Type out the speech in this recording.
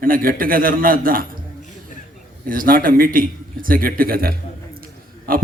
ஏன்னா கெட் டுகெதர்னால் அதுதான். It is not a meeting, it's a get together.